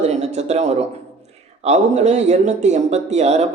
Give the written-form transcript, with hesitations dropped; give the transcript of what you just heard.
நட்சத்திரம் வரும். அவங்களும் 786.